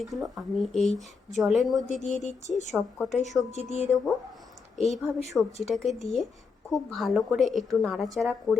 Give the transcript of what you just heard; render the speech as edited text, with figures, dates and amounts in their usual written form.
আমি এই জলের মধ্যে দিয়ে দিচ্ছি, সব কটাই সবজি দিয়ে দেবো। এইভাবে সবজিটাকে দিয়ে খুব ভালো করে একটু নাড়াচাড়া করে।